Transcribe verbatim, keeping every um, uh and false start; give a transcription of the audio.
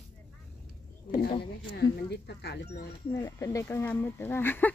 เป็นได้ มันดิดผักกาดเรียบร้อยแล้ว นั่นแหละเป็นได้ก็งามหมดแต่ว่า